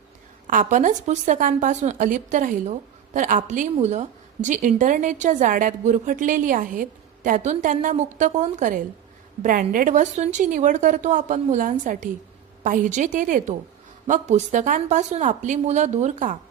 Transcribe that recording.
आपणच पुस्तकांपासून अलिप्त राहिलो तर आपली मुलं जी इंटरनेटच्या जाळ्यात गुरफटलेली आहेत त्यातून त्यांना मुक्त कोण करेल? ब्रँडेड वस्तूंची निवड करतो आपण मुलांसाठी, पाहिजे ते देतो. मग पुस्तकांपासून आपली मुलं दूर का?